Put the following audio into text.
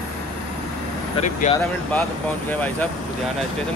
करीब 11 मिनट बाद पहुंच गए भाई साहब लुधियाना स्टेशन।